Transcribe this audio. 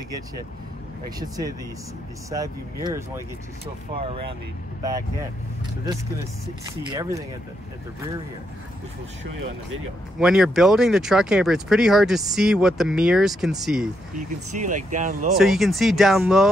Get you, I should say the side view mirrors only get you so far around the back end. So this is going to see everything at the rear here, which we'll show you on the video. When you're building the truck camper, it's pretty hard to see what the mirrors can see. But you can see like down low. So you can see down low.